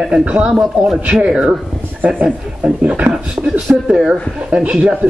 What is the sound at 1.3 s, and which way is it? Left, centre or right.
Speech, centre.